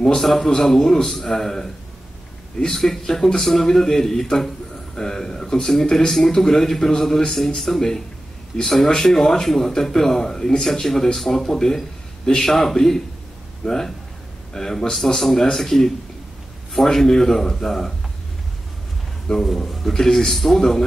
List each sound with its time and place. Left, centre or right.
0.0 s speech: centre
2.7 s speech: centre
8.8 s speech: centre
10.6 s speech: centre
19.4 s speech: centre
19.9 s speech: centre